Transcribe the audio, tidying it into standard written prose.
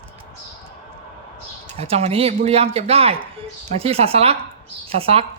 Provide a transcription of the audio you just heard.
แล้วจังหวะนี้บุรีรัมย์เก็บได้ มาที่สัสลักษณ์สัสลักษณ์